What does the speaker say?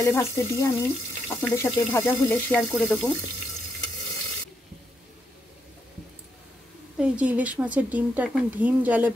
ভাজতে দিয়ে আমি আপনাদের সাথে ভাজা হলে শেয়ার করে দেবো। তো এই যে ইলিশ মাছের ডিমটা এখন ধিম জালে।